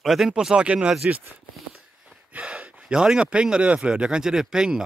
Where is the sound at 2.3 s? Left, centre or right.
Right.